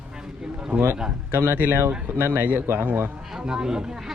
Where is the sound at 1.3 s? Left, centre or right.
Right.